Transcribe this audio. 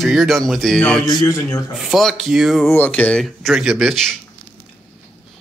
You're done with it. No, you're using your cup. Fuck you. Okay. Drink it, bitch.